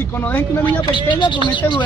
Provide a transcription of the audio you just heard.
No dejen que una niña pequeña con este duelo.